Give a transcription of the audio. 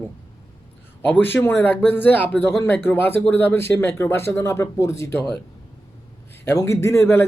অবশ্যই মনে রাখবেন যে আপনি যখন মাইক্রোবাসে করে যাবেন, সেই মাইক্রোবাসটা যেন আপনার পরিচিত হয় এবং কি দিনের বেলা।